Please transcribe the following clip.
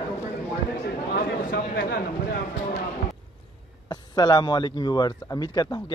आप सब पहला नंबर है आपका। अस्सलामुअलैकुम व्यूअर्स, उम्मीद करता हूँ कि।